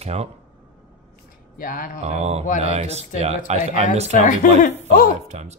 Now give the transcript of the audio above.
Count? Yeah, I don't know what I just did with my hands. I miscounted like 5 times.